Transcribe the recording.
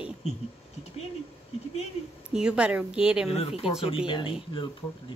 Get your belly. Get your belly. You better get him if he gets your belly. Little porkly.